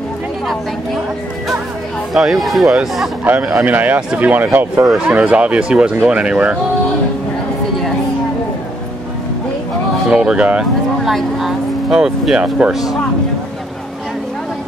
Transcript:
Thank you. Oh, he was. I mean, I asked if he wanted help first when it was obvious he wasn't going anywhere. He said yes. He's an older guy. That's polite to ask. Oh, yeah, of course.